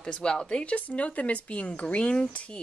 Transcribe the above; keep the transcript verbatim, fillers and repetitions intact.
As well. They just note them as being green tea.